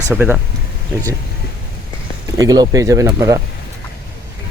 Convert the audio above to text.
সফেদা, এই যে এগুলোও পেয়ে যাবেন আপনারা।